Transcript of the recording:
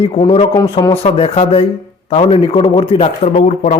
কোনো রকম সমস্যা দেখা দেয় তাহলে নিকটবর্তী ডাক্তারবাবুর পরামর্শ।